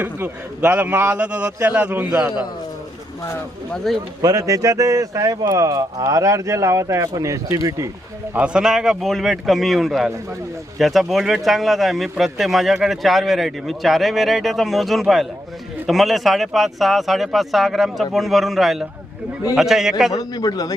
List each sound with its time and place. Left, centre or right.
0.0 s a man's voice: right
3.9 s speech: centre
4.2 s speech: right
8.4 s speech: centre
20.1 s a man's voice: left